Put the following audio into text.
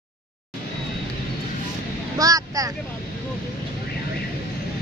बघ आता.